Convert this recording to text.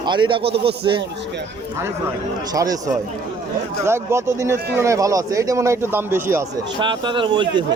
আর এটা কত করছে? 6.5। যাক, গত দিনের তুলনায় ভালো আছে। এইটা মনে হয় একটু দাম বেশি আছে। 7,000 বলতেছে।